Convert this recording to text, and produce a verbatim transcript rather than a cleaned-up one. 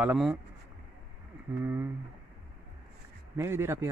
බලමු. මේ විදිහට අපි.